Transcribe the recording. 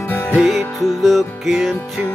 I hate to look into